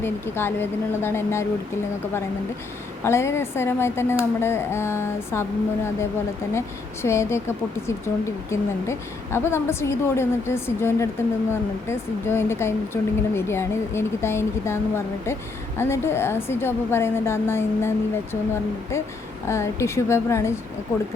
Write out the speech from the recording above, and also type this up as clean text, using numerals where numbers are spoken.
എനിക്ക് കാലുവേദന ഉള്ളതാണ്, എന്നെ ആരും ഓടിക്കില്ലെന്നൊക്കെ പറയുന്നുണ്ട്. വളരെ രസകരമായി തന്നെ നമ്മുടെ സാബുമോനും അതേപോലെ തന്നെ ശ്വേതയൊക്കെ പൊട്ടിച്ചിരിച്ചുകൊണ്ടിരിക്കുന്നുണ്ട്. അപ്പോൾ നമ്മുടെ ശ്രീതു ഓടി വന്നിട്ട് സിജോന്റെ അടുത്തുണ്ടെന്ന് പറഞ്ഞിട്ട് സിജോന്റെ കൈ പിടിച്ചുകൊണ്ട് ഇങ്ങനെ വരികയാണ്, എനിക്ക് താ എനിക്ക് താന്ന് പറഞ്ഞിട്ട്. എന്നിട്ട് സിജോ അപ്പോൾ പറയുന്നുണ്ട്, അന്നാ ഇന്നാ നീ വെച്ചോ എന്ന് പറഞ്ഞിട്ട് ടിഷ്യൂ പേപ്പറാണ് കൊടുക്കുന്നത്.